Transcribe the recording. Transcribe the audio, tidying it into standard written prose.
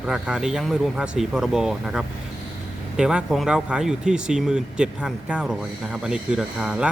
ราคานี้ยังไม่รวมภาษีพรบนะครับ แต่ว่าของเราขายอยู่ที่ 47,900 นะครับ อันนี้คือราคาล่า